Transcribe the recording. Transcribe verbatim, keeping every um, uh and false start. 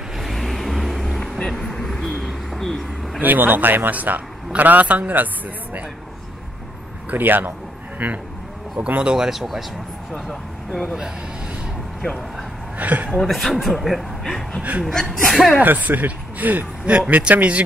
ね、いい、いい。いいものを買いました。カラーサングラスですね。クリアの。うん。僕も動画で紹介します。しましょう。ということで、今日は表参道で初めっちゃ短い。